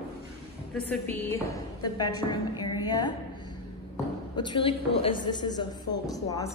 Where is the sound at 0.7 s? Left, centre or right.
Centre.